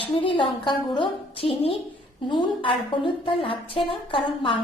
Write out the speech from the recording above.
কাশ্মীরি লঙ্কা গুঁড়ো, চিনি, নুন আর হলুদটা লাগছে না, কারণ।